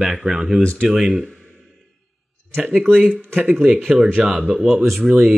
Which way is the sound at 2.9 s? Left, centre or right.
Centre.